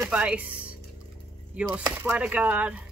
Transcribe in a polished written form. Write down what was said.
The base, your splatter guard.